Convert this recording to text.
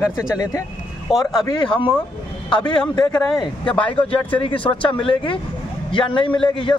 घर से चले थे और अभी हम देख रहे हैं कि भाई को जेड श्रेणी की सुरक्षा मिलेगी या नहीं मिलेगी। ये।